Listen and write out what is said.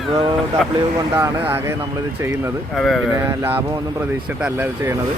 WW കൊണ്ടാണ് ആകെ നമ്മളിത് ചെയ്യുന്നത്. പിന്നെ ലാഭമൊന്നും പ്രതീക്ഷിച്ചിട്ടല്ല ഇത് ചെയ്യണത്.